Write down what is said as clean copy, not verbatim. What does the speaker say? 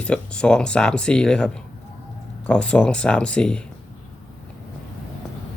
2 3 4เลยครับ 9234